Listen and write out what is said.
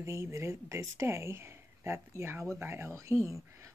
Thee this day that Yahweh thy Elohim